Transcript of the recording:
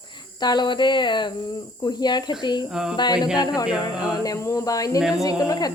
তাৰ লগতে কুঁহিয়াৰ খেতি বা এনেকুৱা ধৰণৰ নেমু বা অন্যান্য যিকোনো।